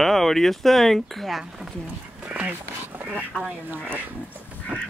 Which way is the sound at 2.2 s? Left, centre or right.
Right.